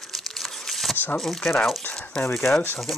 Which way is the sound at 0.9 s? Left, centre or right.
Left.